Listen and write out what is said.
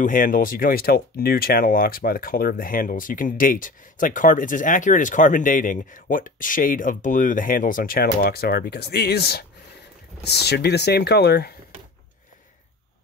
Handles. You can always tell new Channellocks by the color of the handles. You can date. It's like carbon. It's as accurate as carbon dating what shade of blue the handles on Channellocks are, because these should be the same color.